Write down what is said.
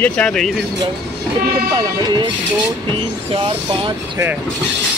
ये चाय तो यहीं से कितने डिब्बा है? 1 2 3 4 5 6।